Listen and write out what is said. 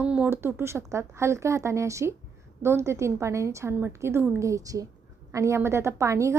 मग मोड तुटू शकतात. हलक्या हाताने अशी 2 ते 3 पाण्याने छान मटकी धुवून घ्यायची आणि यामध्ये आता पाणी.